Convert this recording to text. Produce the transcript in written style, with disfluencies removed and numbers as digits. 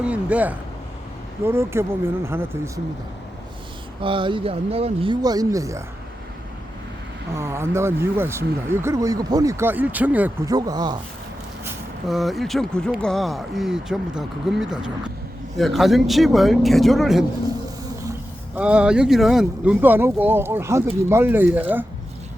인데 요렇게 보면은 하나 더 있습니다. 아, 이게 안 나간 이유가 있네요. 아, 안 나간 이유가 있습니다. 그리고 이거 보니까 1층의 구조가 1층 구조가 이 전부 다 그겁니다. 저. 예, 가정집을 개조를 했네요. 아, 여기는 눈도 안 오고 오늘 하늘이 맑네요.